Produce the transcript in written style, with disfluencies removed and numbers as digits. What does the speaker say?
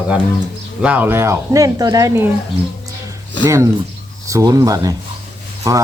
กันเล่าแล้ว เน้นตัวได้นี่ เน้นศูนย์บัดนี่